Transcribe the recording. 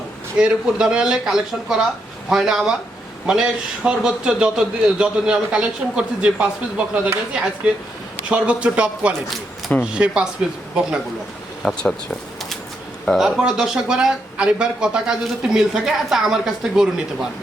এর উপর ধরনের কালেকশন করা হয় না আমার, মানে সর্বোচ্চ যতদিন আমি কালেকশন করছি যে 5 পিস বকনা দেখাইছি আজকে সর্বোচ্চ টপ কোয়ালিটি সেই 5 পিস বকনাগুলো। আচ্ছা আচ্ছা। তারপরে দর্শক ভাইরা আরিফ ভাইয়ের কথা কাজে যদি মিল থাকে তা আমার কাছ থেকে গরু নিতে পারবে।